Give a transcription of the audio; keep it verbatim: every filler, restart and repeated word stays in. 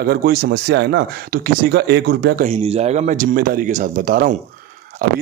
अगर कोई समस्या है ना तो किसी का एक रुपया कहीं नहीं जाएगा, मैं जिम्मेदारी के साथ बता रहा हूँ। अब।